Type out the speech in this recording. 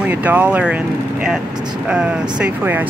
Only $1, and at Safeway I